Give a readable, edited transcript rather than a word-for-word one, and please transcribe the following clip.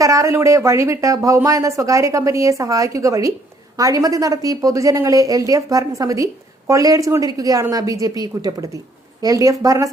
കരാറിലൂടെ വഴിവിട്ട് ഭൗമ എന്ന സ്വകാര്യ കമ്പനിയെ സഹായിക്കുക വഴി അഴിമതി നടത്തി പൊതുജനങ്ങളെ LDF ഭരണസമിതി കൊള്ളയടിച്ചുകൊണ്ടിരിക്കുകയാണെന്ന് BJP കുറ്റപ്പെടുത്തി. LDF ഭരണ.